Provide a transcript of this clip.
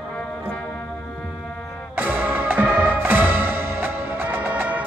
(no speech)